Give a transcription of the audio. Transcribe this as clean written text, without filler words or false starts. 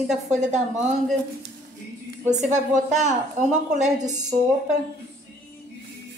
Da folha da manga. Você vai botar uma colher de sopa.